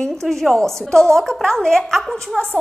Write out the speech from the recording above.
De ócio. Tô louca pra ler a continuação.